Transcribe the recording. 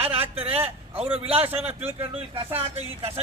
ಯಾರು ಹಾಕ್ತಾರೆ ಅವರ ವಿಳಾಸನ ತಿಳ್ಕೊಂಡು ಈ ಕಸ.